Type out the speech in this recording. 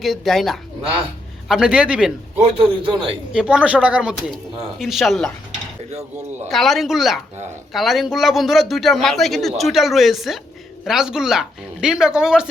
দেয় না। না। আপনি দিয়ে দিবেন? কই তো দিত নাই। এই 1500 টাকার মধ্যে? হ্যাঁ। ইনশাল্লাহ। এটা গোল্লা। কালারিং গুল্লা। হ্যাঁ। কালারিং গুল্লা বন্ধুরা, দুইটার মাথায় কিন্তু রাসগোল্লা। চুইটাল রয়েছে, রাসগোল্লা। ডিমটা কবে পারছে?